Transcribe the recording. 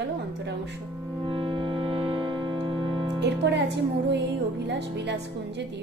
অন্তরাংশ। এরপরে আছে মোরো এই অভিলাষ বিলাসকুঞ্জে দিও।